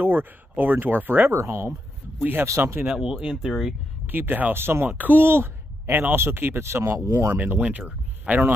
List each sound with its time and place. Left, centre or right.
0.0 s speech: right
1.3 s speech: right
2.4 s speech: right
2.9 s speech: centre
4.1 s speech: right
4.8 s speech: right
7.3 s speech: right